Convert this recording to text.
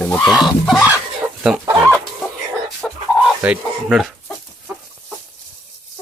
మొత్తం మొత్తం రైట్ నడు.